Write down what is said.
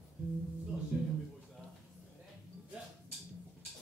It's not a shame, big voice that. Yeah.